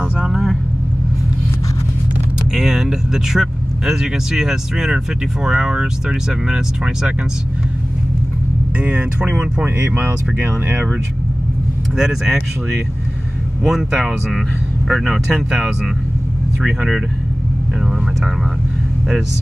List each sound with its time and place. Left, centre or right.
0.0 s vehicle: centre
2.5 s speech: centre
8.7 s speech: right
12.0 s speech: centre